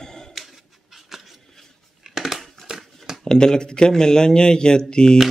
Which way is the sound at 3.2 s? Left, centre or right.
Centre.